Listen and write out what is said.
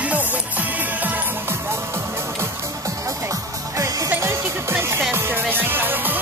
You don't wait. You can eject once you're done. You'll never wait. Okay. All right, because I noticed you could punch faster, and I thought,